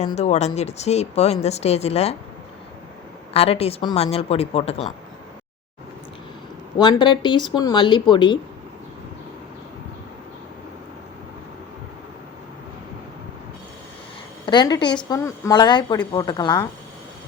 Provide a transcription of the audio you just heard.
வெந்து உடஞ்சிடுச்சு. இப்போ இந்த ஸ்டேஜில் அரை டீஸ்பூன் மஞ்சள் பொடி போட்டுக்கலாம். 1.5 டீஸ்பூன் மல்லிப்பொடி, 2 டீஸ்பூன் மிளகாய் பொடி போட்டுக்கலாம்.